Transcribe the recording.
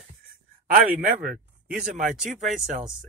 I remembered using my two brain cells.